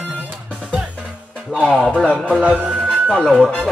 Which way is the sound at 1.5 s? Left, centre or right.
Centre.